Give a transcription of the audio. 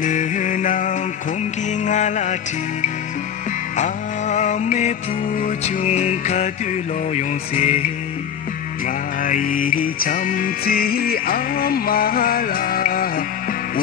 ནང་ཁོང་གིས་ང་ལ་དྲིས། ཨ་མའི་བུ་ཆུང་ག་དུས་ལོག་ཡོང་ཟེར། ང་ཡི་བྱམས་བརྩེའི་ཨ་མ་ལགས།